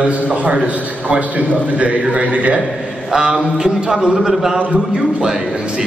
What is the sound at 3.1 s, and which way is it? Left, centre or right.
A man's voice, centre.